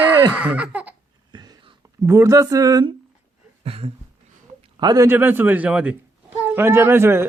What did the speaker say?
Buradasın. Hadi önce ben sobeleyeceğim hadi. Önce ben sobeleyeceğim.